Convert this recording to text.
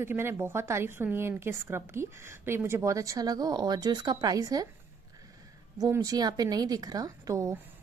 क्योंकि मैंने बहुत तारीफ़ सुनी है इनके स्क्रब की, तो ये मुझे बहुत अच्छा लगा। और जो इसका प्राइस है वो मुझे यहाँ पे नहीं दिख रहा, तो।